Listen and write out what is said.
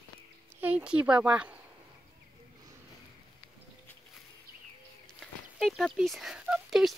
Hey, Chihuahua. Hey, puppies. Oh, there's